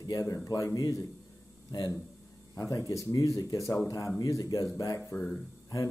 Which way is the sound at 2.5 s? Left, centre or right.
Left.